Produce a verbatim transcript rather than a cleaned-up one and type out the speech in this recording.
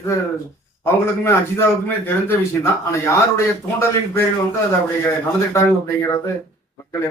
இது அவங்களுக்குமே அஜிதாவுக்குமே தெரிஞ்ச விஷயம் தான். ஆனா யாருடைய தூண்டலின் பேரில் வந்து அது அப்படி நடந்துக்கிட்டாங்க அப்படிங்கிறது மக்கள்.